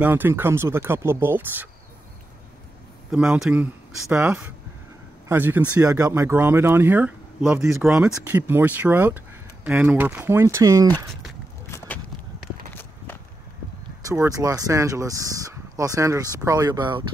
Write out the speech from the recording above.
Mounting comes with a couple of bolts. The mounting staff. As you can see, I got my grommet on here. Love these grommets, keep moisture out. And we're pointing towards Los Angeles. Los Angeles is probably about